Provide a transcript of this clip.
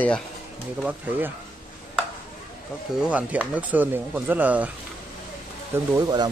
Thì như các bác thấy, các thứ hoàn thiện nước sơn thì cũng còn rất là tương đối gọi là.